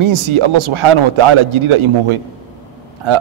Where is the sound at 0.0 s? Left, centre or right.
Right.